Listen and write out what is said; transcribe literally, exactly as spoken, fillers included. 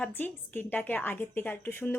ভাবছি স্কিনটাকে আগের থেকে আর একটু সুন্দর।